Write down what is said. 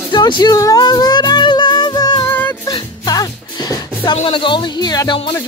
Don't you love it? I love it. So I'm gonna go over here. I don't want to.